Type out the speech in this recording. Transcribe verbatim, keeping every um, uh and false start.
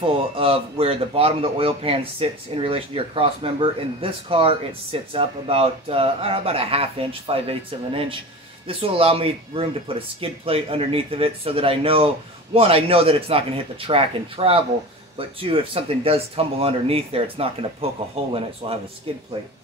Of where the bottom of the oil pan sits in relation to your cross member. In this car, it sits up about, uh, about a half inch, five eighths of an inch. This will allow me room to put a skid plate underneath of it so that I know, one, I know that it's not gonna hit the track and travel, but two, if something does tumble underneath there, it's not gonna poke a hole in it, so I'll have a skid plate.